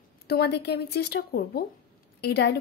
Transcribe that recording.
তোমাদেরকে আমি চেষ্টা করব এই ডায়লগ।